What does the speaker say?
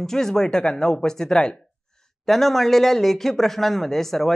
25 बैठकांना उपस्थित राहिला. त्यानं मांडलेल्या लेखी प्रश्नांमध्ये सर्वाधिक.